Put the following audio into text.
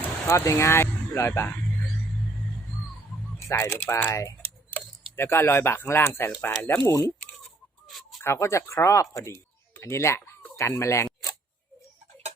ครอบยังไงรอยบาก ใส่ลงไป แล้วก็รอยบากข้างล่างใส่ลงไป แล้วหมุน เขาก็จะครอบพอดี อันนี้แหละกันแมลง